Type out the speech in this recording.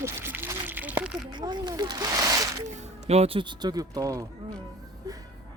어떻게 네 마리나 야, 쟤 진짜 귀엽다. 응.